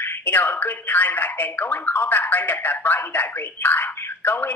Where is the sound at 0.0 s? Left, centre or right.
Left.